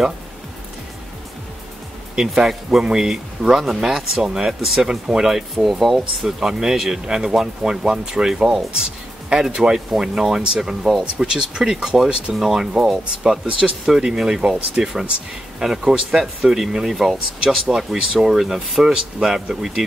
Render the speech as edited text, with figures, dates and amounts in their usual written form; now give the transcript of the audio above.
In fact, when we run the maths on that, the 7.84 volts that I measured and the 1.13 volts added to 8.97 volts, which is pretty close to 9 volts, but there's just 30 millivolts difference. And of course that 30 millivolts, just like we saw in the first lab that we did